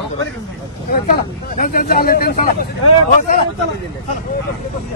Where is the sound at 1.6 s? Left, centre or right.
Left.